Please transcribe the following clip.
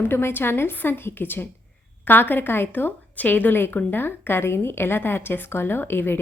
To my channel Sanhi kitchen. కాకరకాయతో చేదు లేకుండా కర్రీని ఎలా తయారు చేసుకోవాలో ఈ వీడియో.